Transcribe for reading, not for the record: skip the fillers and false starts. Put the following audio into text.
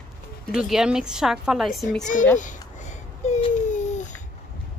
ডুগিয়ার mix শাক ফালাইছি mix করে।